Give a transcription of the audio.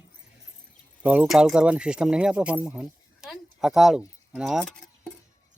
કાળું કાળું કરવાની સિસ્ટમ નહીં આપણે ફોનમાં? હા, આ કાળું અને આ.